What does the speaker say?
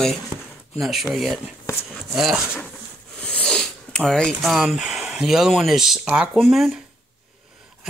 Not sure yet. Alright, the other one is Aquaman.